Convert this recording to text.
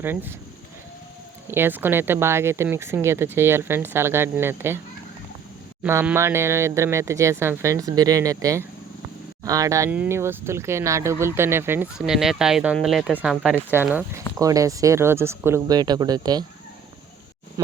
Friends. వేసుకొని అయితే బాగా అయితే మిక్సింగ్ అయితే చేయాలి ఫ్రెండ్స్. తెల్లగడ్డని అయితే మా అమ్మ నేను ఇద్దరం అయితే చేసాం ఫ్రెండ్స్ బిర్యానీ అయితే. ఆడ అన్ని వస్తువులకి నా డబ్బులతోనే ఫ్రెండ్స్ నేనైతే 500 అయితే సంపాదించాను కోడేసి రోజు స్కూల్కి పోయేటప్పుడు అయితే.